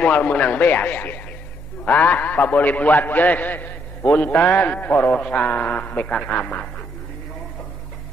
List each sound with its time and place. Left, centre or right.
0.0 s a man's voice: left
5.1 s a man's voice: left